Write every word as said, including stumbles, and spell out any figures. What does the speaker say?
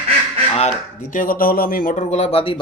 আর দ্বিতীয় কথা হলো, আমি মোটরগুলো বাদি।